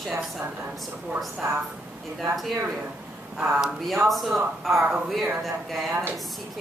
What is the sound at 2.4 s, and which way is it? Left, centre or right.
Speech, centre.